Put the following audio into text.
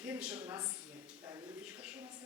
Він вже в нас є. Далі, Юлічка, що у нас?